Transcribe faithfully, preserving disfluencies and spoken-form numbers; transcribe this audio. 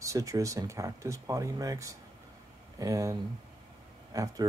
citrus and cactus potting mix. And after